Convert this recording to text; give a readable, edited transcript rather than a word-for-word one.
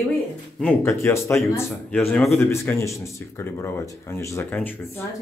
Ну, какие остаются. Я же не могу до бесконечности их калибровать. Они же заканчиваются.